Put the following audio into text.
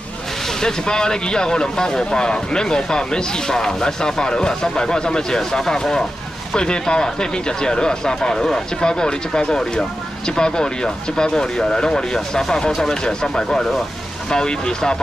这一包按呢鱼仔五两包500啦，毋免500，毋免400啦，来300就好啊，300块上面一个，300块啊。桂皮包啊，退冰食食就好啊，300就好啊，这包五二，这包五二啊，这包五二啊，这包五二啊，来拢予你啊，300块上面一个，300块就好啊，鲍鱼皮300。